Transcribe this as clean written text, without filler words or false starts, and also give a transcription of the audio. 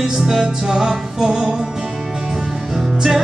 Is the top four.